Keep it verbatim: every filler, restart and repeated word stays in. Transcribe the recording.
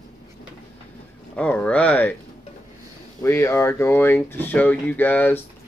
All right, we are going to show you guys.